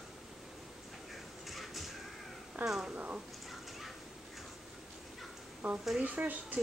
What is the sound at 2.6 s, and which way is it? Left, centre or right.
Speech, centre.